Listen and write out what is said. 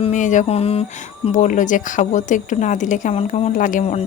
মেয়ে যখন বললো যে খাবো, তো একটু না দিলে কেমন কেমন লাগে মন।